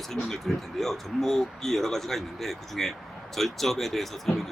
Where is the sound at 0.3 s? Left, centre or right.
Centre.